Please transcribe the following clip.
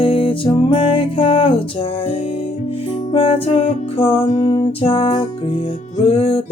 จะไม่เข้าใจ แม้ทุกคนจะเกลียดหรือ